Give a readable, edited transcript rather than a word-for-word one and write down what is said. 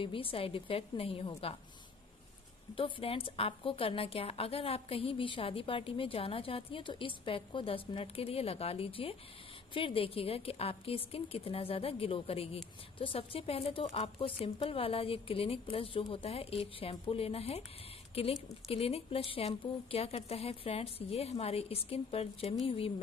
भी side effect नहीं होगा। तो फ्रेंड्स, आपको करना क्या है, अगर आप कहीं भी शादी पार्टी में जाना चाहती हैं तो इस पैक को 10 मिनट के लिए लगा लीजिए, फिर देखिएगा कि आपकी स्किन कितना ज़्यादा ग्लो करेगी। तो सबसे पहले तो आपको सिंपल वाला ये क्लिनिक प्लस जो होता है एक शैम्पू लेना है। Clinic plus shampoo क्या करता है फ्रेंड्स, ये हमारे स्किन पर जमी हुई